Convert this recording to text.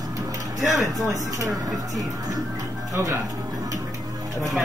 Damn it, it's only 615. Oh god.